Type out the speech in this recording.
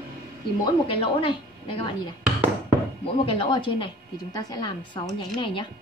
Thì mỗi một cái lỗ này, đây các bạn nhìn này, mỗi một cái lỗ ở trên này thì chúng ta sẽ làm 6 nhánh này nhá.